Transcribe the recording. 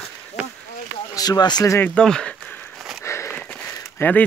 सुभाषले चाहिँ एकदम यहाँदेखि।